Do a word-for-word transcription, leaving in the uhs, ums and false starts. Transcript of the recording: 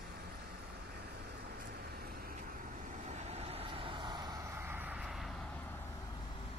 (no speech)